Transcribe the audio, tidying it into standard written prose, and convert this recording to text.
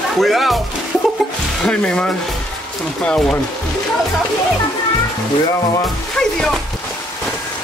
Cuidado. Ay, mi madre. Ah, bueno. Cuidado, mamá. Ay, Dios.